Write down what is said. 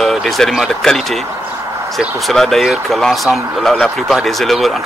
Des aliments de qualité. C'est pour cela d'ailleurs que la plupart des éleveurs, en